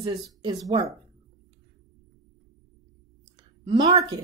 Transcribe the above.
Is worth. Marcus.